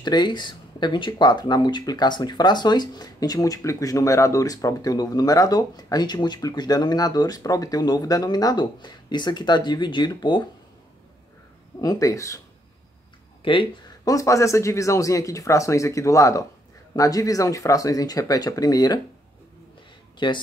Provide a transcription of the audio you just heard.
3 é 24. Na multiplicação de frações, a gente multiplica os numeradores para obter o novo numerador, a gente multiplica os denominadores para obter o novo denominador. Isso aqui está dividido por 1 terço. Ok? Vamos fazer essa divisãozinha aqui de frações aqui do lado, ó. Na divisão de frações, a gente repete a primeira, que é